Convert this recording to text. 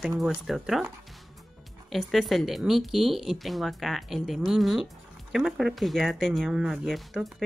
Tengo este otro. Este es el de Mickey y tengo acá el de Minnie. Yo me acuerdo que ya tenía uno abierto,